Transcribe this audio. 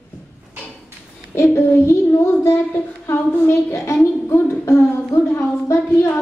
He knows that how to make any good house, but he